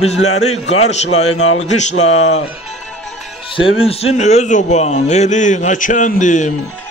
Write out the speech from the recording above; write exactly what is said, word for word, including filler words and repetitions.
Bizləri qarşılayın alqışla. Sevinsin öz oban, elin, ə kəndim.